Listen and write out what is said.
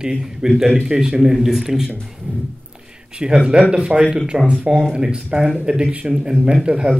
With dedication and distinction. She has led the fight to transform and expand addiction and mental health.